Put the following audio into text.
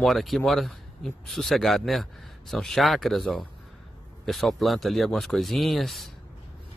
Mora aqui, mora sossegado, né? São chácaras, ó. O pessoal planta ali algumas coisinhas.